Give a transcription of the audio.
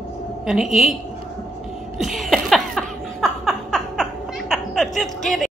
Gonna eat? Just kidding.